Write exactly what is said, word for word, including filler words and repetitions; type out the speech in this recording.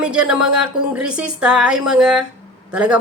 Dyan ng mga kongresista ay mga talaga.